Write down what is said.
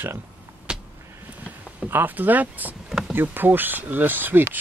After that, you push the switch.